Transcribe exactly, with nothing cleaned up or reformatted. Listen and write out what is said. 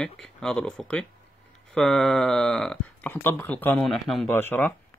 هيك، هذا الأفقي. فراح نطبق القانون إحنا مباشرة.